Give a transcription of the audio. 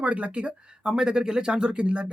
వాడికి లక్కీగా అమ్మాయి దగ్గరికెళ్ళే ఛాన్స్ దొరికింది.